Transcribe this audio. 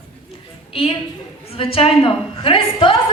І, звичайно, Христос!